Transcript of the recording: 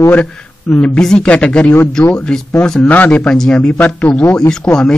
और busy category हो जो रिस्पॉन्स ना दे पाए GMB पर, तो वो इसको हमेशा।